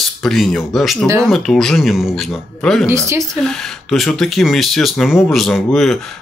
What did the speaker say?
Принял, да, что вам это уже не нужно. Правильно? Естественно. То есть, вот таким естественным образом вы